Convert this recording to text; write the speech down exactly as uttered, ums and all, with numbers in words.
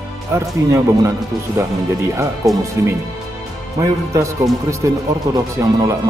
Artinya bangunan itu sudah menjadi hak kaum muslimin. Mayoritas kaum Kristen Ortodoks yang menolak.